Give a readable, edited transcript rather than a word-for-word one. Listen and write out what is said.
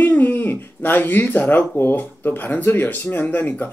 본인이 나 일 잘하고 또 바른 소리 열심히 한다니까.